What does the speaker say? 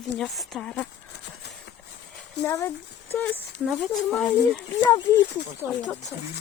Stara. Nawet to jest Nawet fajnie. normalnie dla VIP-ów to jest. To co?